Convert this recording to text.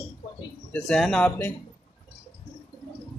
जैन आपने?